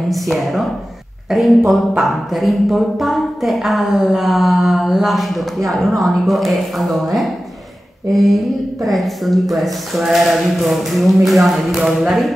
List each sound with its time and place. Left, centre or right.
0.1 s speech: centre